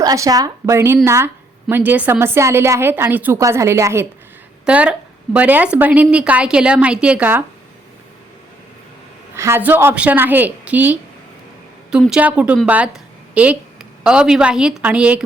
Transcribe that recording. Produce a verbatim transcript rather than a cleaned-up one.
अशा बहिणींना म्हणजे समस्या आलेल्या आहेत आणि चुका झालेल्या आहेत. तर बऱ्याच बहिणींनी काय केलं माहिती आहे का? हा जो ऑप्शन आहे की तुमच्या कुटुंबात एक अविवाहित आणि एक.